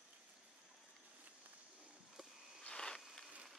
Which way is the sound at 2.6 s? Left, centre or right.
Centre.